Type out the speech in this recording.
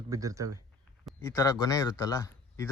ಬಿದ್ದಿರ್ತವೆ. ಈ ಥರ ಗೊನೆ ಇರುತ್ತಲ್ಲ, ಇದು.